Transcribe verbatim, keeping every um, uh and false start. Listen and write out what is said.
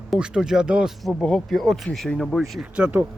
Już to dziadostwo, bo chopie, odsuń się, no bo jeśli chce to.